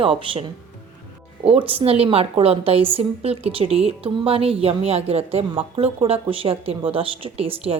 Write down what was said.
Option. ಓಟ್ಸ್ನಲ್ಲಿ ಮಾಡ್ಕೊಳ್ಳೋಂಥ ಈ simple khichdi ತುಂಬಾ yummy ಆಗಿರುತ್ತೆ. ಮಕ್ಕಳು ಕೂಡ ಖುಷಿಯಾಗಿ ತಿನ್ಬೋದು, ಅಷ್ಟು ಟೇಸ್ಟಿಯಾಗಿ.